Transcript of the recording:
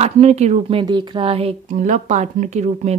Partner के रूप में देख रहा है, लव पार्टनर के रूप में।